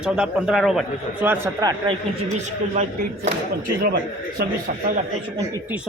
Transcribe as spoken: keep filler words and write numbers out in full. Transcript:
चौदा, पंधरा रुपये, सोळा, सतरा, अठरा, एकोणतीस, वीस, एकवीस, बावीस, तेवीस, चोवीस, पंचवीस रुपये, सव्वीस, सत्तावीस, अठ्ठावीस, एकोणतीस, तीस.